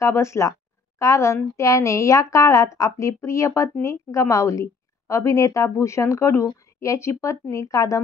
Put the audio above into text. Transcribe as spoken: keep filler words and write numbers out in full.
बसला. कारण त्याने या काळात आपली प्रिय पत्नी गमावली. अभिनेता भूषण कडू याची पत्नी कादंबरी.